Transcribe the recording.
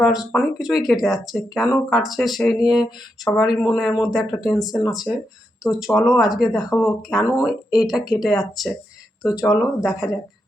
অনেক কিছুই কেটে যাচ্ছে। কেন কাটছে সেই নিয়ে সবারই মনের মধ্যে একটা টেনশন আছে। তো চলো আজকে দেখাবো কেন এইটা কেটে যাচ্ছে। তো চলো দেখা যাক।